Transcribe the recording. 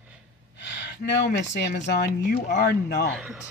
No, Miss Amazon, you are not.